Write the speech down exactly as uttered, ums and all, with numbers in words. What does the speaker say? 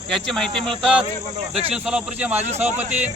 याची माहिती मिळताच दक्षिण सोलापूरचे माजी सभापती.